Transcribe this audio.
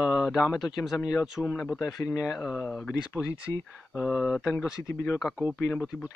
Dáme to těm zemědělcům nebo té firmě k dispozici. Ten, kdo si ty bydýlka koupí nebo ty budky